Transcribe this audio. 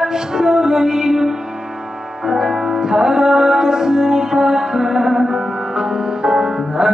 人がいる。ただ若すぎたから。